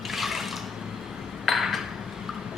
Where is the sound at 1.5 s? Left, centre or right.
Centre.